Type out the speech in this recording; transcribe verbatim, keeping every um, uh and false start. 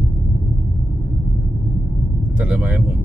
Tell them I ain't home.